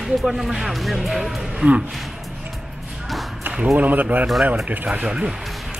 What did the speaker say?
गोकर्णमा खायो भने हुन्छ। गोकर्णमा त डराइ डराइ भएर टेस्ट आएको छ अलि।